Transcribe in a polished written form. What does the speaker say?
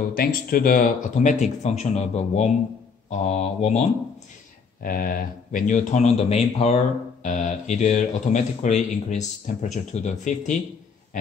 So thanks to the automatic function of a Warmon, when you turn on the main power, it will automatically increase temperature to the 50.